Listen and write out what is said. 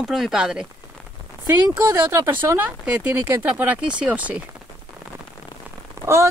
Compró mi padre. 5 de otra persona que tiene que entrar por aquí sí o sí.